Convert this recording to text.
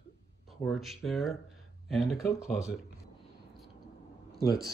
Porch there, and a coat closet. Let's